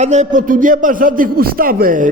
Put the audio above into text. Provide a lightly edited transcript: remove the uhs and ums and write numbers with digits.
Bo tu nie ma żadnych ustawek.